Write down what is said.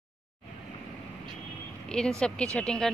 इन सब की छटिंग।